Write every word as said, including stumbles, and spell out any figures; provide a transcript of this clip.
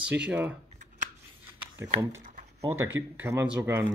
Sicher. Der kommt, oh, da gibt, kann man sogar ein